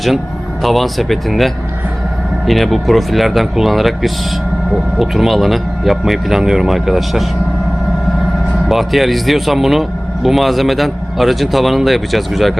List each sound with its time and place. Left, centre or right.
0.6 s speech: centre
8.7 s speech: centre